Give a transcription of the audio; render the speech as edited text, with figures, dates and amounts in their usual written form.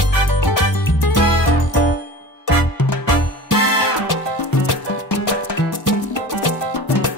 (no speech)